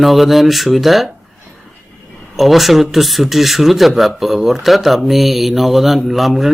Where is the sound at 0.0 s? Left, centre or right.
Centre.